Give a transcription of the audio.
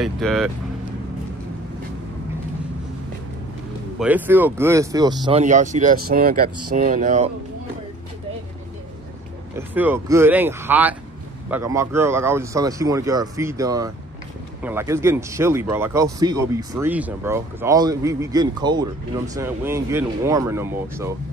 Like that. But it feel good. It feels sunny. You all see that sun? Got the sun out. It feel good. It ain't hot. Like my girl, like I was just telling her, she want to get her feet done. And it's getting chilly, bro. Her feet going to be freezing, bro. Because all we getting colder. You know what I'm saying? We ain't getting warmer no more. So.